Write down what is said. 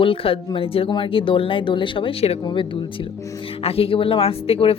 মানে যেরকম আর কি দোলনায় দোলে সবাই সেরকমভাবে দুলছিল। আখিকে বললাম আস্তে করে।